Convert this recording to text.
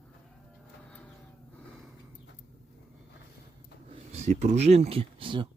Всі пружинки, все.